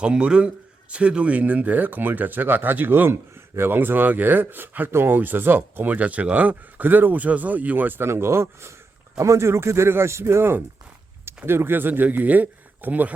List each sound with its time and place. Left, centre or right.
0.0 s speech: centre